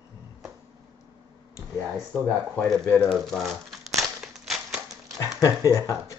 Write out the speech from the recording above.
Yeah, I still got quite a bit of, yeah.